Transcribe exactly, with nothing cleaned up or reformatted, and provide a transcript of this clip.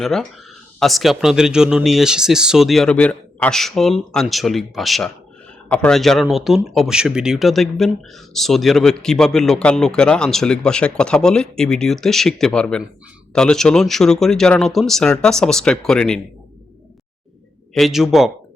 বোনেরা, আজকে আপনাদের জন্য নিয়ে এসেছি সৌদি আরবের আসল আঞ্চলিক ভাষা। আপনারা যারা নতুন, অবশ্যই ভিডিওটা দেখবেন। সৌদি আরবে কিভাবে লোকাল লোকেরা আঞ্চলিক ভাষায় কথা বলে, এই ভিডিওতে শিখতে পারবেন। তাহলে চলুন শুরু করি। যারা নতুন, চ্যানেলটা সাবস্ক্রাইব করে নিন। এই যুবক।